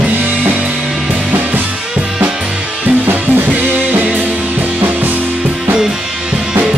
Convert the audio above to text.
You got to get.